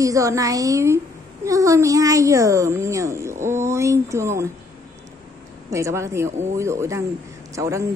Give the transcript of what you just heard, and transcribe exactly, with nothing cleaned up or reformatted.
Giờ này hơn mười hai giờ, ôi chưa ngủ này. Về các bác thì ôi rồi đang cháu đang.